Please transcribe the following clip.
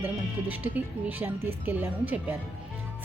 మంత్రి దృష్టికి ఈ విషయాన్ని తీసుకెళ్లామని చెప్పారు.